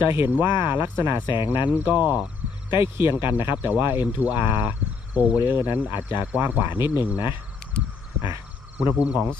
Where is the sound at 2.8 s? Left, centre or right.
Right.